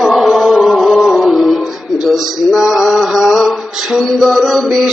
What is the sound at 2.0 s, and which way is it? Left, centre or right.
Male singing, centre.